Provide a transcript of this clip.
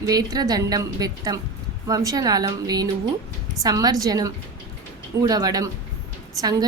వేత్రదండం బెత్తం. వంశనాళం వేణువు. సమ్మర్జనం ఊడవడం.